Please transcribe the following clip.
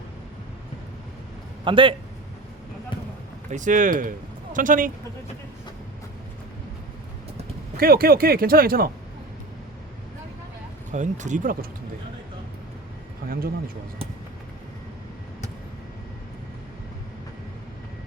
반대. 나이스. 천천히. 오케이 오케이 오케이. 괜찮아 괜찮아. 과연 드리블 아까 좋던데. 방향 전환이 좋아서.